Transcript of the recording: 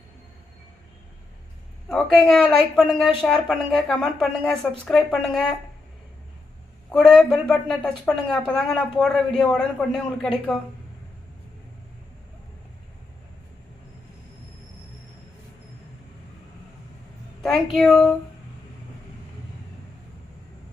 ஓகேங்க, லைக் பண்ணுங்கள், ஷேர் பண்ணுங்கள், கமெண்ட் பண்ணுங்கள், சப்ஸ்கிரைப் பண்ணுங்கள். கூடவே பெல் பட்டனை டச் பண்ணுங்கள். அப்போ தாங்க நான் போடுற வீடியோ உடனுக்குடனே உங்களுக்கு கிடைக்கும். Thank you.